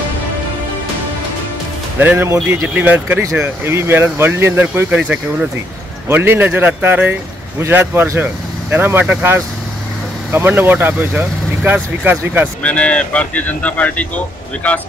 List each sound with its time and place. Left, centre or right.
2.0 s speech: right
2.2 s speech: right
2.7 s speech: right
4.9 s speech: centre
6.0 s speech: right
10.3 s speech: right
12.6 s speech: centre